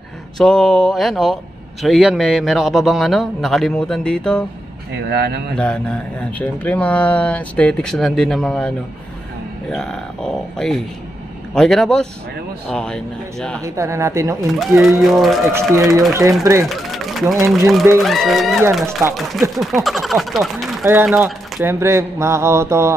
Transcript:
So, ayan oh. So Ian, meron ka pa bang ano, nakalimutan dito? Eh, wala naman. Wala na. Ayan, syempre mga aesthetics na lang din ng mga ano. Yeah, okay. Okay ka na, boss? Okay na, boss. Okay na. Yeah. Nakita na natin yung interior, exterior. Syempre, yung engine bay ni Sir Ian na stock. Ayan o. Syempre, mga ka-auto,